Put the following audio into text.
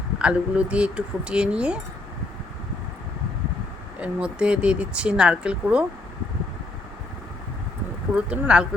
আলুগুলো দিয়ে একটু ফুটিয়ে নিয়ে এর মধ্যে দিয়ে দিচ্ছি নারকেল কুড়ো। কুড়ো তো নারকেল।